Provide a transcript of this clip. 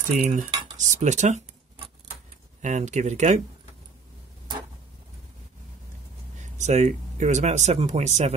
Splitter and give it a go. So it was about 7.7